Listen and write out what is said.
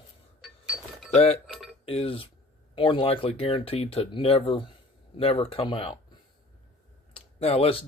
That is more than likely guaranteed to never, never come out. Now let's